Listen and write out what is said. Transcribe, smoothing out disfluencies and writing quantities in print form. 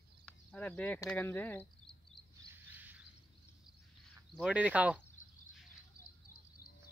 अरे देख रे गंजे, बॉडी दिखाओ।